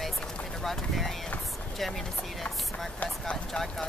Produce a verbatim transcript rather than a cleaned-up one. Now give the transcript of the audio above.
Amazing. We've been to Roger Varian's, Jeremy Necetas, Mark Prescott, and John.